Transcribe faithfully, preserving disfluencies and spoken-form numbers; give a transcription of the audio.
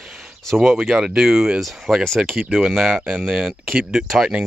So what we gotta do is, like I said, keep doing that and then keep do tightening.